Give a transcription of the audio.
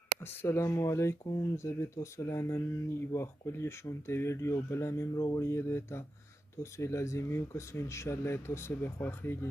السلام علیکم، زه به تاسو له نن یوه ښکلې شونتې ویډیو بله مې هم راوړې دوی ته، تاسو یې لازمي وکړئ، انشاءالله تاسو به خوښېږي.